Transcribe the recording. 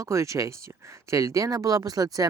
Великою честю. Ця людина була посланцем.